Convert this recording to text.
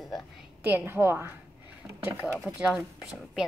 的电话，这个不知道是什么变。